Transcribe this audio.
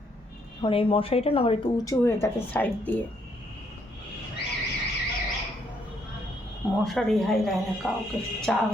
এখন এই মশারিটা না আবার একটু উঁচু হয়ে থাকে সাইড দিয়ে, মশা রেহাই দেয় না কাউকে। চা।